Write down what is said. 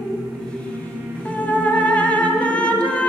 Heaven and